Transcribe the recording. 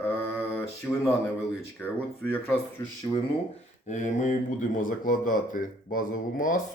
щілина невеличка. От якраз цю щілину ми будемо закладати базову масу.